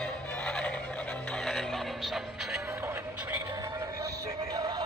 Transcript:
I'm gonna carve up some trick-or-treaters.